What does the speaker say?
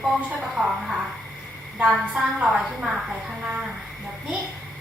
โป้งช่วยประคองนะคะ ดันสร้างรอยขึ้นมาไปข้างหน้าแบบนี้